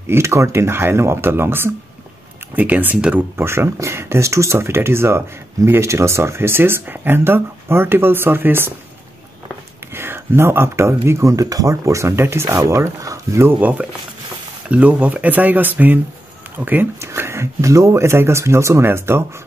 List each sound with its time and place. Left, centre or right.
0.0 s speech: right; by 3.3 s centre
3.3 s speech: right
9.9 s speech: right
11.7 s speech: right
13.6 s speech: right
17.0 s speech: right